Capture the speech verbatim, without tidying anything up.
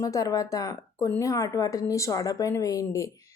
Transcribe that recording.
తర్వాత కొన్ని హాట్ వాటర్ని సోడా పైన వేయండి.